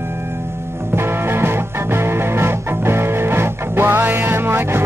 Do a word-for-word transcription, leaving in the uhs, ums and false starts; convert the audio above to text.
Why am I